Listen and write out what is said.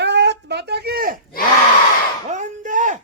ભારત માતા કી વંદે.